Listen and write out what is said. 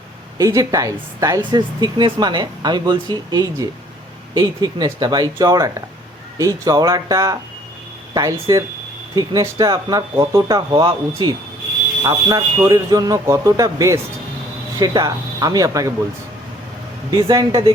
এই যে টাইলসের থিকনেস মানে আমি বলছি এই যে এই থিকনেসটা বা এই চওড়াটা টাইলসের থিকনেসটা আপনার কতটা হওয়া উচিত, আপনার ফ্লোরের জন্য কতটা বেস্ট, সেটা আমি আপনাকে বলছি। ডিজাইনটা।